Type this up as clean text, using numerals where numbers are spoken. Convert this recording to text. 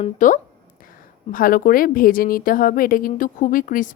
তো ভালো করে ভেজে নিতে হবে। এটা কিন্তু খুবই ক্রিস্পি।